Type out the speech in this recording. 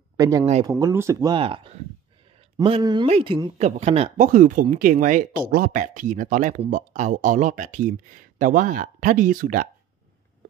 เป็นยังไงผมก็รู้สึกว่า มันไม่ถึงกับขนาดก็คือผมเก็งไว้ตกรอบ 8 ทีมนะ ตอนแรกผมบอกเอารอบ 8 ทีม แต่ว่าถ้าดีสุดอะ